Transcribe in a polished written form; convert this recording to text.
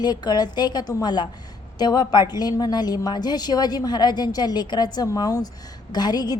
हे कळतंय का तुम्हाला? तेव्हा पाटलीण म्हणाली, माझ्या शिवाजी महाराजांच्या लेकराचं मांस घारी.